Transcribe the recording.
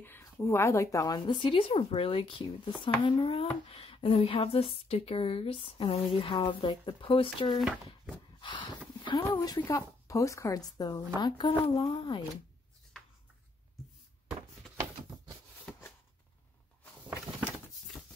Ooh, I like that one. The CDs are really cute this time around. And then we have the stickers. And then we do have like the poster. I kind of wish we got postcards though, not gonna lie.